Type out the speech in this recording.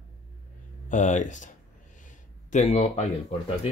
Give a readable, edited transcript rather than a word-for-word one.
Ahí está. Tengo ahí el portátil.